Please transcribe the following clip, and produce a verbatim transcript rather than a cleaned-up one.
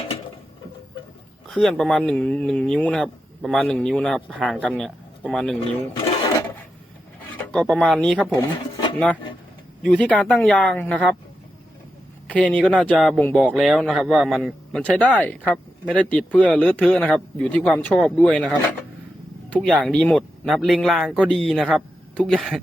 เคลื่อนประมาณหนึ่งหนึ่งนิ้วนะครับ ประมาณหนึ่งนิ้วนะครับ ห่างกันเนี่ย ประมาณหนึ่งนิ้ว ก็ประมาณนี้ครับผมนะ อยู่ที่การตั้งยางนะครับ แค่นี้ก็น่าจะบ่งบอกแล้วนะครับ ว่ามันมันใช้ได้ครับ ไม่ได้ติดเพื่อเลอะเทอะนะครับ อยู่ที่ความชอบด้วยนะครับ ทุกอย่างดีหมดนะครับเลงรางก็ดีนะครับ ทุกอย่าง